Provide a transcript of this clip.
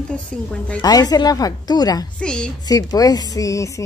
54. Ah, esa es la factura. Sí. Sí, pues, sí.